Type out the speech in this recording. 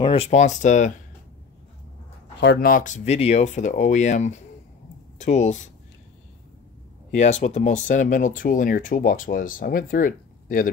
In response to Hardknock's video for the OEM tools, he asked what the most sentimental tool in your toolbox was. I went through it the other